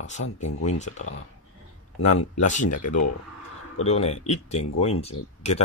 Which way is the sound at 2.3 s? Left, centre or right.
Centre.